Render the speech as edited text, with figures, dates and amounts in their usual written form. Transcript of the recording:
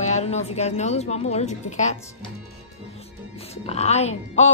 I don't know if you guys know this, but I'm allergic to cats. I am. Oh.